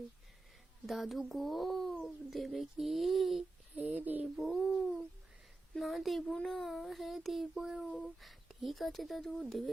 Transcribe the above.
দাদু গো, দেবে কি? হ্যাঁ দেবো। না দেবো না। হ্যাঁ দেবো। ঠিক আছে দাদু, দেবে।